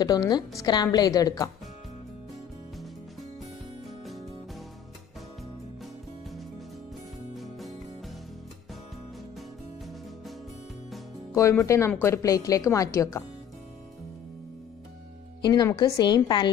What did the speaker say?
ഒന്ന് സ്ക്രാമ്പിൾ ചെയ്തെടുക്കാം. കോഴിമുട്ടയെ നമുക്കൊരു പ്ലേറ്റിലേക്ക് മാറ്റി വെക്കാം. ഇനി നമുക്ക് സെയിം പാനിൽ.